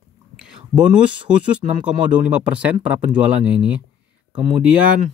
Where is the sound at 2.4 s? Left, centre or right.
Centre.